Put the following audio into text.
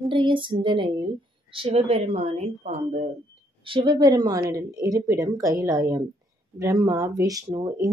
இன்றைய சிந்தனையில் சிவபெருமானின் பாம்பு. சிவபெருமானின் இருப்பிடம் கைலாயம். பிரம்மா, விஷ்ணு,